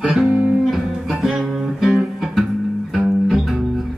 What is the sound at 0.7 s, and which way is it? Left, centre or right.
Music, centre.